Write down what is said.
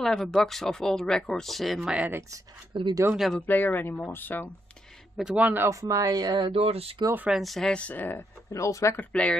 Have a box of old records in my attic, but we don't have a player anymore. So, but one of my daughter's girlfriends has an old record player.